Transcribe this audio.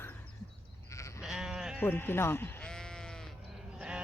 พุ้นพี่น้อง